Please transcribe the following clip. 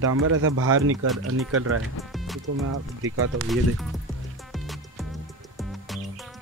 डांबर ऐसा बाहर निकल रहा है। तो मैं आप दिखाता हूँ, ये देखो।